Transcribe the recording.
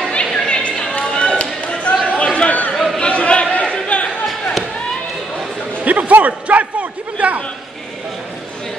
Keep him forward. Drive forward. Keep him down.